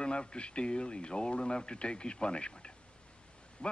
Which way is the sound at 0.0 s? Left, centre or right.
Left.